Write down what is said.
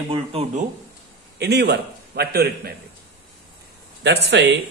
Able to do any work, whatever it may be. That's why